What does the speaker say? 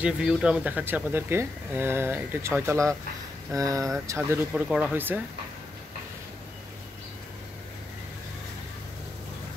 যে ভিউটা আমি দেখাচ্ছি আপনাদেরকে, এটা ছয়তলা ছাদের উপরে করা হয়েছে।